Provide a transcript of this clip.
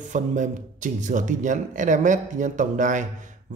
Phần mềm chỉnh sửa tin nhắn SMS, tin nhắn tổng đài.